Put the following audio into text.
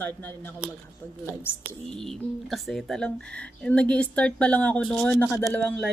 Start na rin ako magkapag live stream. Kasi talang, nag start pa lang ako noon, nakadalawang live.